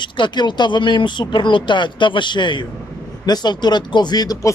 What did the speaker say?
Que aquilo estava mesmo super lotado, estava cheio. Nessa altura de Covid, o